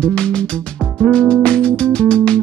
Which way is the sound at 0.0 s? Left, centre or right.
Left.